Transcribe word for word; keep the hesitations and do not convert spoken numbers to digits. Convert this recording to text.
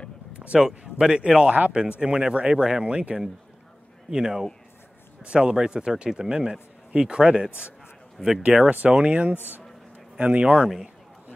So, but it, it all happens. And whenever Abraham Lincoln, you know, celebrates the thirteenth Amendment, he credits the Garrisonians and the Army.